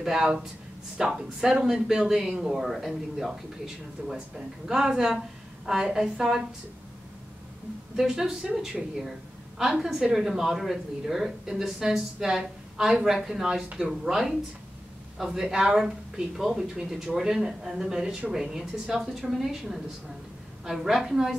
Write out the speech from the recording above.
About stopping settlement building or ending the occupation of the West Bank and Gaza. I thought there's no symmetry here. I'm considered a moderate leader in the sense that I recognize the right of the Arab people between the Jordan and the Mediterranean to self-determination in this land. I recognize